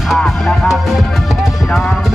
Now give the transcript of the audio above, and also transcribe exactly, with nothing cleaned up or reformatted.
ขาดนะครับ พี่น้อง